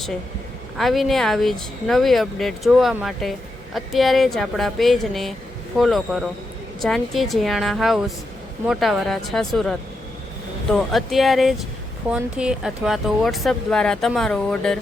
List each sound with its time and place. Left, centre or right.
0.8 s speech: centre